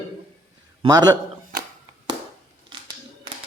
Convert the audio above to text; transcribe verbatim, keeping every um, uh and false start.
मारलं.